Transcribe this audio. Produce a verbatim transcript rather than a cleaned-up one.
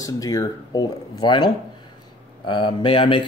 Listen to your old vinyl. Uh, may I make